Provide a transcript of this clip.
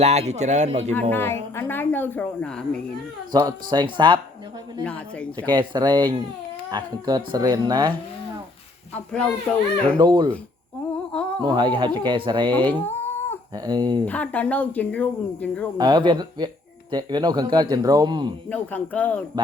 ลากี่เจริญบอกกี่โม អាណៃនៅស្រុកណាមីន សសែងសាប់ ណាសេង ចកែស្រេងអាខង្កើតសរិនណា អផ្លូវទៅ រដួល អូអូ នោះហើយគេហៅចកែស្រេងអឺ ថាតនៅចិនរុំចិនរុំ អើវានៅខាងកើតចិនរុំ នៅខាងកើត។